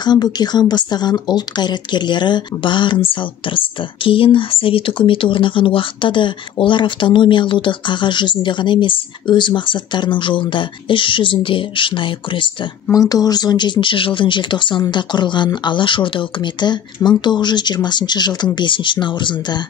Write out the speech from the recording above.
Бөкейхан бастаған ұлт қайраткерлері барын салып тырысты. Кейін Совет үкіметі орнаған уақытта да олар автономия алуды қағаз жүзінде ғана емес, өз мақсаттарының жолында іс жүзінде шынайы күресті. 1917 жылдың желтоқсанында құрылған Алаш Орда үкіметі 1920 жылдың 5 наурызында.